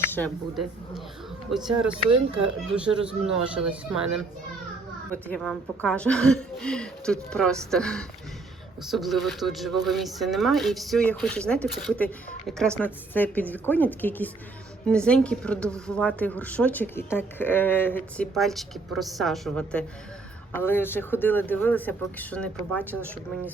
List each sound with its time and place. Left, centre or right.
0.1 s speech: centre